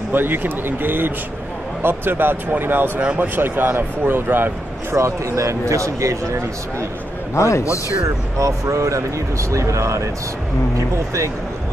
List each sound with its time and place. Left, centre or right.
0.1 s speech: right
4.9 s speech: right
7.3 s a man's voice: left
8.4 s speech: right